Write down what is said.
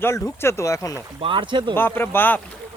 জল ঢুকছে তো এখনো, বাড়ছে তো। বাপরে বাপ।